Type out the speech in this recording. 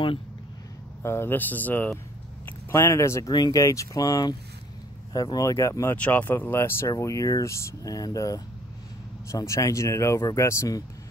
This is planted as a Greengage plum. Haven't really got much off of it the last several years, and so I'm changing it over. I've got some